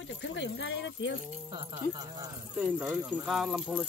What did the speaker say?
Tên đó chúng ta làm phong.